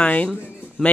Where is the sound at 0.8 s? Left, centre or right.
Centre.